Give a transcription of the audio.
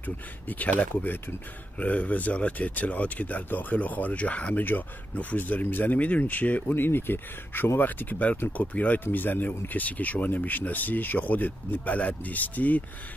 این کلک رو بهتون وزارت اطلاعات که در داخل و خارج و همه جا نفوذ داره می‌زنه، می‌دونین چیه؟ اون اینه که شما وقتی که براتون کپی رایت می‌زنه اون کسی که شما نمیشناسیش یا خودت بلد نیستی.